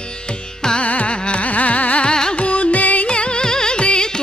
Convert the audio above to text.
உன்னையன்றி.